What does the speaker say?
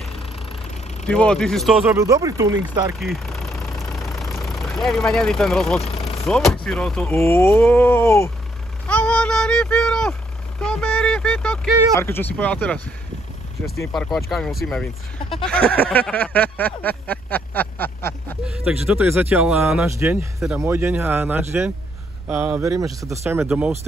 Ty vole, ty si z toho zrobil dobrý tuning, Starky. Je vymenený ten rozvod. Dobrý si rozvod. Uuuu. I wanna live you to Mary Tokyo. Marko, čo si povedal teraz? Že s tými parkovačkami musíme vinc. Takže toto je zatiaľ náš deň, teda môj deň a náš deň. A veríme, že sa dostaneme domov.